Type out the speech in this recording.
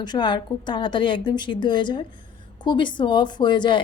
আর খুব তাড়াতাড়ি একদম সিদ্ধ হয়ে যায়, খুবই সফট হয়ে যায়।